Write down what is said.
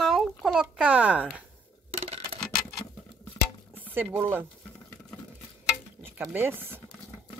Colocar cebola de cabeça.